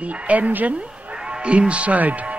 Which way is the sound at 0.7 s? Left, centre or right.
Centre.